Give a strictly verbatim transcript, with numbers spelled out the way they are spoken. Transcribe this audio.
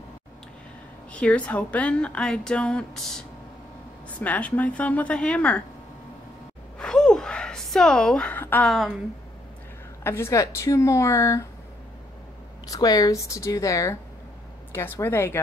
Here's hoping I don't smash my thumb with a hammer. Whew. So, um, I've just got two more squares to do there. Guess where they go?